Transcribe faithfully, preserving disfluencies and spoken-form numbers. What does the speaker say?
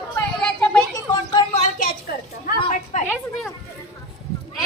याच्यापैकी कोण कोण ball catch करतं? हा, पटपट.